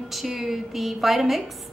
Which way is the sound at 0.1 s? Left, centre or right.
Centre.